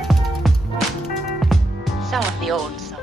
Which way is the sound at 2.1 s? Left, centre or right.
Centre.